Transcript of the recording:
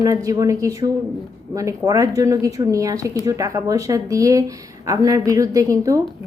আপনার জীবনে কিছু মানে করার জন্য কিছু নিয়ে আসে, কিছু টাকা পয়সা দিয়ে আপনার বিরুদ্ধে কিন্তু।